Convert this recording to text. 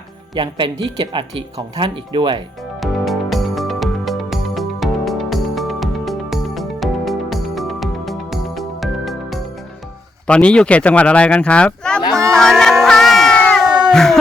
ยังเป็นที่เก็บอัฐิของท่านอีกด้วย ตอนนี้อยู่เขตจังหวัดอะไรกันครับ ลำพูนลำพูน